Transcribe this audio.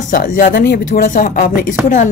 सा, ज़्यादा नहीं, अभी थोड़ा सा आपने इसको डालना।